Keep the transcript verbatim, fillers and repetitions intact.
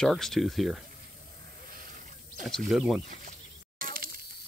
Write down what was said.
Shark's tooth here. That's a good one.